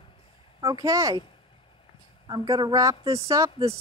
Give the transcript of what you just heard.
Okay, I'm going to wrap this up. This